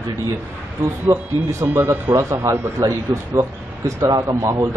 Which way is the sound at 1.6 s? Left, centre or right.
Right.